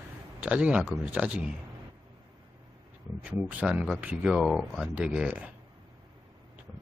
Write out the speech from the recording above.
짜증이 날 겁니다. 짜증이. 지금 중국산과 비교 안 되게.